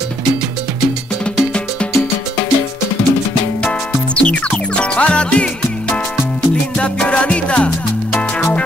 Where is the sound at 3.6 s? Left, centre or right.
Left.